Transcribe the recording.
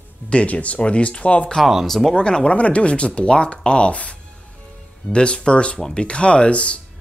digits, or these 12 columns. And what I'm gonna do is just block off this first one, because